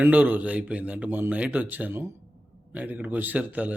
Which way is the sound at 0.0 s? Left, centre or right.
Centre.